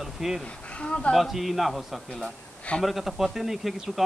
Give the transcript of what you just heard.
फिर हाँ बाबा। बची ना हो सकेला, हमरे के तो पते नहीं खे कि तू।